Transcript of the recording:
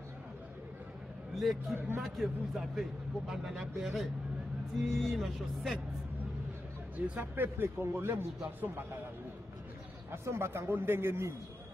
L'équipement que vous avez, kobanda na béret ti na chaussette, eza peuple congolais moto asombaka yango. Asombaka yango ndenge nini?